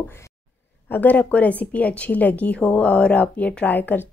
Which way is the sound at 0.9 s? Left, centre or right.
Left.